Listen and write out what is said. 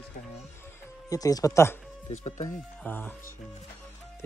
ये तेज पत्ता। तेज पत्ता है? हाँ।